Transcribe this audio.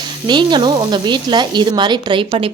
நீங்களும் உங்கள் வீட்டில் இது மாதிரி ட்ரை பண்ணி.